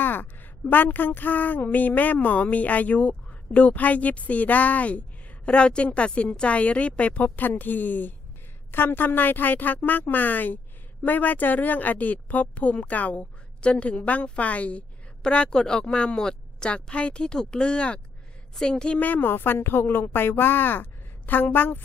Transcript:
บ้านข้างๆ มีแม่หมอมีอายุ ดูไพ่ยิปซีได้ เราจึงตัดสินใจรีบไปพบทันที คำทำนายทายทักมากมาย ไม่ว่าจะเรื่องอดีตภพภูมิเก่า จนถึงบั้งไฟ ปรากฏออกมาหมดจากไพ่ที่ถูกเลือก สิ่งที่แม่หมอฟันธงลงไปว่า ทั้งบั้ง